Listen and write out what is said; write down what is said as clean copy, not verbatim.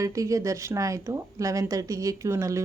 30ಗೆ ದರ್ಶನ ಆಯಿತು. 11:30ಗೆ ಕ್ಯೂನಲ್ಲಿ.